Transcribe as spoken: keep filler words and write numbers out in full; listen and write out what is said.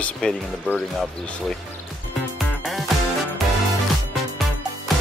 Participating in the birding, obviously.